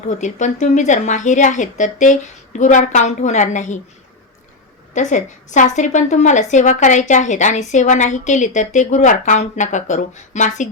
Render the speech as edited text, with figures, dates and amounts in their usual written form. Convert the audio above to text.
होतील, पण तुम्ही जर माहेरी आहेत तर ते गुरुवार काउंट होणार नाही. तसेच सासरी पण तुम्हाला सेवा करायची आहेत आणि सेवा नाही केली तर ते गुरुवार काउंट नका करू. मासिक.